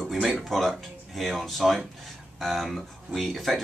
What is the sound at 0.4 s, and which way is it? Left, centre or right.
Speech, centre.